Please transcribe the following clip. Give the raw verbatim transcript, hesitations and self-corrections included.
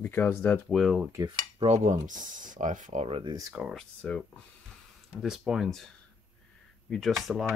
Because that will give problems, I've already discovered. So at this point we just align.